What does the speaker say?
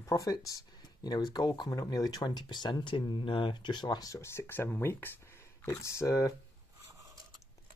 Profits. You know, with gold coming up nearly 20% in just the last sort of 6-7 weeks, it's